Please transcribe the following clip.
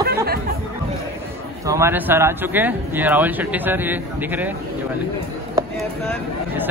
तो हमारे सर आ चुके हैं, ये राहुल शेट्टी सर, ये दिख रहे हैं ये वाले। ये।